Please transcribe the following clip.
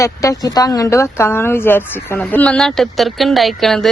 സെറ്റാക്കിയിട്ട് അങ്ങോട്ട് വെക്കാന്നാണ് വിചാരിച്ചിരിക്കണത്. ഉമ്മ നട്ടത്തിർക്ക് ഉണ്ടായിക്കണത്.